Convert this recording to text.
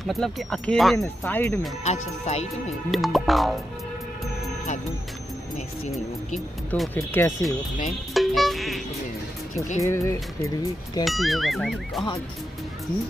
मतलब कि अकेले में, साइड में। अच्छा साइड में। हेलो, मैं ऐसी नहीं हूँ, ओके? तो फिर कैसी हो? मैं ऐसी बिल्कुल नहीं हूँ, तो ठीक है? फिर भी कैसी हो बता दो। God.